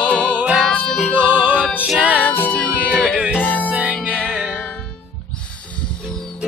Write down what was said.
Asking for a chance to hear his singing.